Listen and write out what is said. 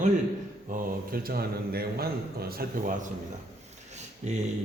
결정하는 내용만 살펴보았습니다. 이